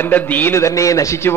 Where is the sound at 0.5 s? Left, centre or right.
Left.